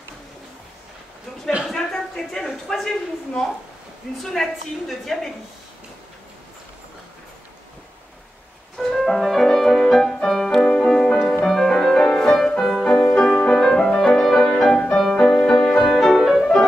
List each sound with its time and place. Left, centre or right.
1.8 s a sound: centre
2.4 s a woman's voice: centre
8.7 s music: centre
15.3 s music: centre
16.0 s music: centre